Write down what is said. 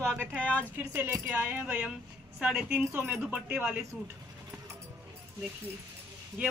स्वागत है। आज फिर से लेके आए हैं भाई हम 350 में दुपट्टे वाले सूट। देखिए ये।